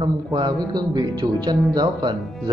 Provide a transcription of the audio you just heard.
Năm qua với cương vị chủ chăn giáo phận.